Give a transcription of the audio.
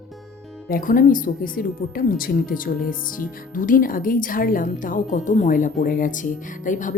এখন আমি শোকেসের উপরটা মুছে নিতে চলে এসেছি। দুদিন আগেই ঝাড়লাম, তাও কত ময়লা পড়ে গেছে, তাই ভাবলাম।